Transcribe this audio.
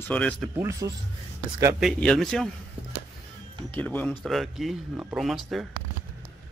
Sensores de pulsos, escape y admisión. Aquí les voy a mostrar aquí una ProMaster.